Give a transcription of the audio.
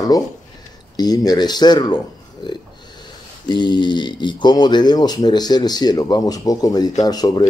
Y merecerlo. Y cómo debemos merecer el cielo. Vamos un poco a meditar sobre